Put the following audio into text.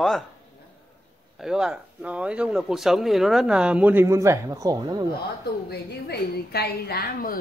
Đấy các bạn ạ, nói chung là cuộc sống thì nó rất là muôn hình muôn vẻ và khổ lắm mọi người. Có tù về chứ phải cay lá mờ.